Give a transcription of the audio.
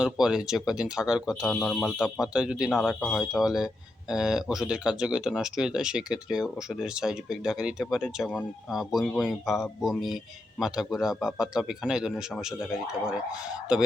পরে যে কদিন থাকার কথা নর্মাল তাপমাত্রায় যদি না রাখা হয় তাহলে ওষুধের কার্যকারিতা নষ্ট হয়ে যায়। সেক্ষেত্রে ওষুধের সাইড ইফেক্ট দেখা দিতে পারে, যেমন বমি বমি ভাব, বমি, মাথা ঘোরা বা পাতলা পায়খানা, এই ধরনের সমস্যা দেখা দিতে পারে। তবে।